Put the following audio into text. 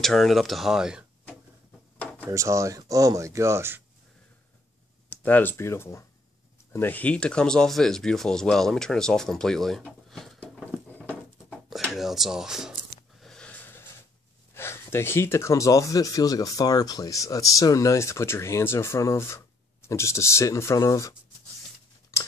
Turn it up to high. There's high. Oh my gosh. That is beautiful. And the heat that comes off of it is beautiful as well. Let me turn this off completely. There, now it's off. The heat that comes off of it feels like a fireplace. That's so nice to put your hands in front of and just to sit in front of.